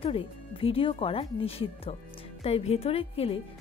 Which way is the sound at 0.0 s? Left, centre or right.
Left.